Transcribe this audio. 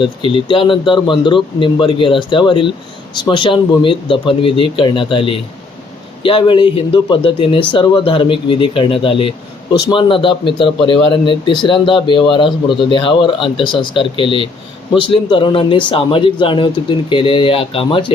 केली. त्यानंतर मंद्रुप निंबर्गी रस्त्यावरील स्मशानभूमीत दफनविधी करण्यात आली. यावेळी हिंदू पद्धतीने सर्व धार्मिक विधी करण्यात आले. उस्मान नदाफ मित्र परिवाराने तिसऱ्यांदा बेवारस मृतदेहावर अंत्यसंस्कार केले. मुस्लिम तरुणांनी सामाजिक जाणीवेतून केलेल्या या कामाचे.